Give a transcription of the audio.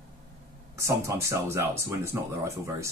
Sometimes sells out, so when it's not there, I feel very